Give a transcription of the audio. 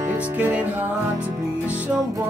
It's getting hard to be someone.